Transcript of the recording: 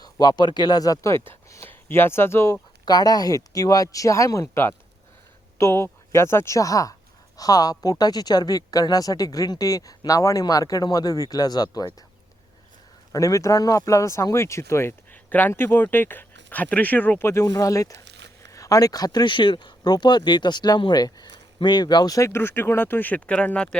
वापर केला जातो आहे. याचा जो काढा आहेत किंवा चहा म्हणतात, तो याचा चहा हा पोटाची चरबी करण्यासाठी ग्रीन टी नावाने मार्केटमध्ये विकला जातो आहे. आणि मित्रांनो, आपल्याला सांगू इच्छितो आहेत, क्रांती बायोटेक खात्रीशीर रोपं देऊन राहिलेत आणि खात्रीशीर रोपं देत असल्यामुळे मी व्यावसायिक दृष्टिकोनातून शेतकऱ्यांना त्या.